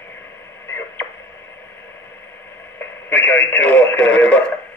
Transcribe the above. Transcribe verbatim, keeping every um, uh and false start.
Okay, two Oscar November.